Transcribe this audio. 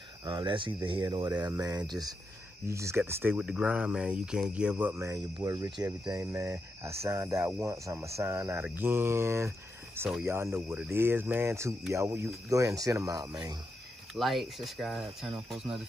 That's either here nor there, man. You just got to stay with the grind, man. You can't give up, man. Your boy Rich Everything, man. I signed out once. I'ma sign out again. So y'all know what it is, man. Too, y'all, you go ahead and send them out, man. Like, subscribe, turn on post notifications.